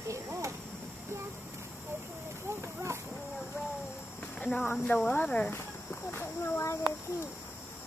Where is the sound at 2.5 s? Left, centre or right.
Right.